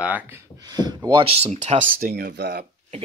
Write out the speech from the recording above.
Back. I watched some testing of that.